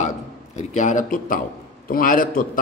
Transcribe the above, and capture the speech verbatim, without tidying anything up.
Ele quer a área total. Então, a área total